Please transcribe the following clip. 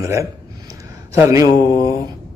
ಅಂದರೆ, ಸರ್ ನೀವು.